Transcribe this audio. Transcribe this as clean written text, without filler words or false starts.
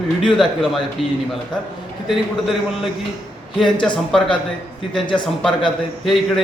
Video दाखवला माझ्या PEनी मला काल, की त्यांनी कुठंतरी म्हणलं की हे यांच्या संपर्कात आहे, ती त्यांच्या संपर्कात आहे, हे इकडे.